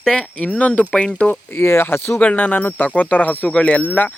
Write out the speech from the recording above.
ಇನ್ನೊಂದು ಪಾಯಿಂಟು, ಈ ಹಸುಗಳನ್ನ ನಾನು ತಗೋತಾರೋ ಹಸುಗಳೆಲ್ಲ.